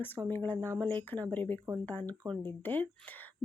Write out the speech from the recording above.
ಸ್ವಾಮಿಗಳ ನಾಮಲೇಖನ ಬರೀಬೇಕು ಅಂತ ಅಂದ್ಕೊಂಡಿದ್ದೆ.